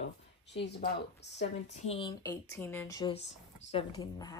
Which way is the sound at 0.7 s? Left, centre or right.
Left.